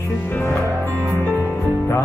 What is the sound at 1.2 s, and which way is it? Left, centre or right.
Music, left.